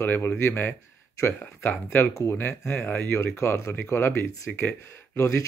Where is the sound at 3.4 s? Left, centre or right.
Left.